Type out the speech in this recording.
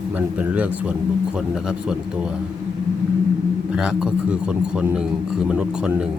มันเป็นเรื่องส่วนบุคคลนะครับ ส่วนตัว พระก็คือคนคนหนึ่งคือมนุษย์คนหนึ่ง